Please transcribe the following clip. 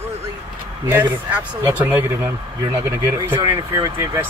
Absolutely. Negative. Yes, absolutely. That's a negative, ma'am. You're not going to get it. Please don't interfere with the investigation.